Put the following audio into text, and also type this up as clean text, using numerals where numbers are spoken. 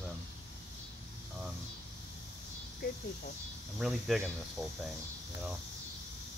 And Good people. I'm really digging this whole thing, you know.